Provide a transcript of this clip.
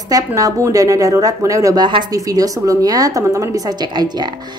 Step nabung dana darurat Bunda udah bahas di video sebelumnya, teman-teman bisa cek aja.